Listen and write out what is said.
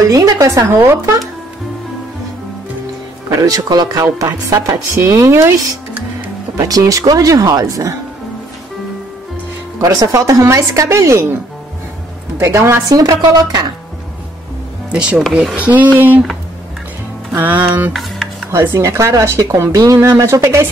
Linda com essa roupa. Agora deixa eu colocar o par de sapatinhos. Sapatinhos cor-de-rosa. Agora só falta arrumar esse cabelinho. Vou pegar um lacinho pra colocar. Deixa eu ver aqui. Ah, rosinha claro, eu acho que combina, mas vou pegar esse